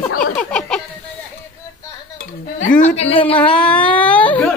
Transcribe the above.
Gưt lĕ mă.